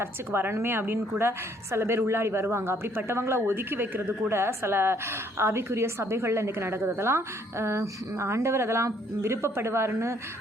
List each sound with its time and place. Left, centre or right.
0.0 s a woman's voice: right